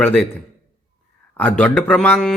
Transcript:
ಬೆಳೆದೈತಿ. ಆ ದೊಡ್ಡ ಪ್ರಮಾಣ.